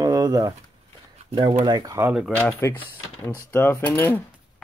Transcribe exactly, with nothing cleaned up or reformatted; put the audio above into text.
Of those uh, that were like holographics and stuff in there.